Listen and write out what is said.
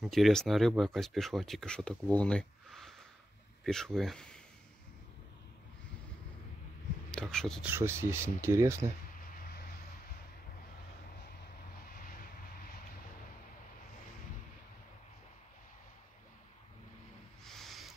Інтересна риба якась пішла, тільки що так волны пішли. Так що тут щось є інтересне.